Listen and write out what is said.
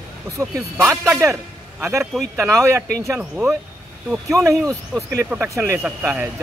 उसको किस बात का डर? अगर कोई तनाव या टेंशन हो तो वो क्यों नहीं उसके लिए प्रोटेक्शन ले सकता है?